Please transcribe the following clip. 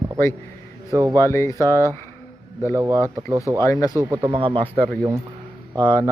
Okay. So bali isa, dalawa, tatlo. So anim na supot to mga master yung